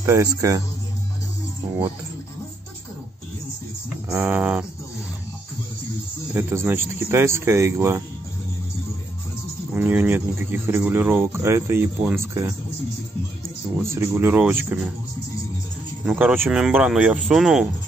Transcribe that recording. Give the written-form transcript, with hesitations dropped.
Китайская. Вот. Это значит китайская игла. У нее нет никаких регулировок, а это японская. Вот с регулировочками. Ну, короче, мембрану я всунул.